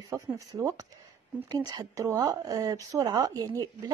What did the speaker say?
في نفس الوقت ممكن تحضروها بسرعة، يعني بلا.